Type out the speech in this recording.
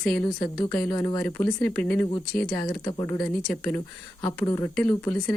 పరిసయ్యులు సద్దూకయ్యులు అను వారి పులిసిన పిండిని గూర్చి జాగ్రత్త పడుడని చెప్పెను. అప్పుడు రొట్టెలు పులిసిన.